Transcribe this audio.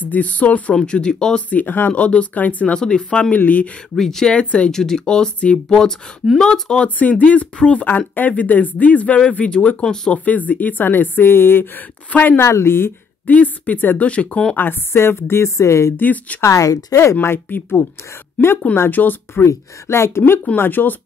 The son from Judy Austin and all those kinds of things. So the family reject Judy Austin, but not all thing. This proof and evidence, this very video will come surface the internet say finally this Pete Edochie come accept this child. Hey, my people, make una just pray, like make una just.